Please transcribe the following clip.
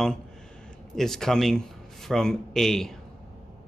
Is coming from A.